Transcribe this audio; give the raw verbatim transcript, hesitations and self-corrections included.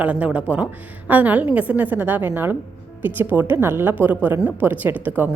கலந்து விட போகிறோம். அதனால் நீங்கள் சின்ன சின்னதாக வேணாலும் பிச்சு போட்டு நல்லா பொறு பொறுன்னு பொரிச்சு எடுத்துக்கோங்க.